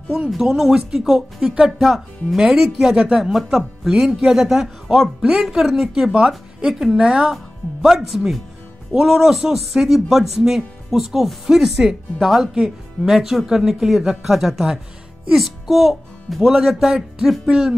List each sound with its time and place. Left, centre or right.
0.4 s a man's voice: centre
2.3 s a man's voice: centre
6.7 s speech: centre
7.0 s a man's voice: centre
7.8 s a man's voice: centre